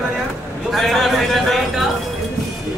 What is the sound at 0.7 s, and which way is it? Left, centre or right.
Speech, centre.